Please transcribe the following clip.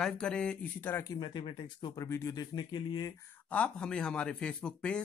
Subscribe करें। इसी तरह की मैथमेटिक्स के ऊपर वीडियो देखने के लिए आप हमें हमारे फेसबुक पेज।